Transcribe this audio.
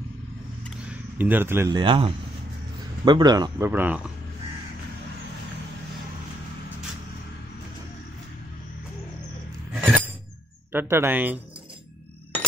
இந்த இடத்துல இல்லையா? பயப்பட வேணாம், பயப்பட வேணாம். டட்டடை.